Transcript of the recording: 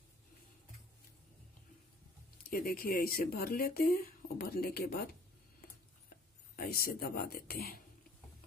ये देखिए ऐसे भर लेते हैं और भरने के बाद ऐसे दबा देते हैं।